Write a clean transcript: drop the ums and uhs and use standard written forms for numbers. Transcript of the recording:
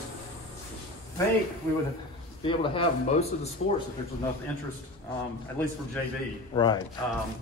I think we would be able to have most of the sports if there's enough interest, at least for JV. Right.